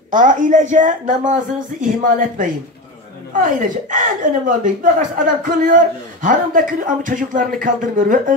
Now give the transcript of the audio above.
Ailece namazınızı ihmal etmeyin. Ailece en önemli olan bir. Bakarsın adam kılıyor, hanım da kılıyor ama çocuklarını kaldırmıyor ve